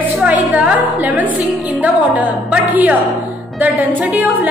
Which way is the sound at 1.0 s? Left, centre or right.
Right.